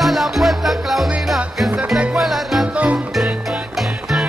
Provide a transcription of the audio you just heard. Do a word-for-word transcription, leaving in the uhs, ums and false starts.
La puerta, Claudina, que se te cuela el ratón.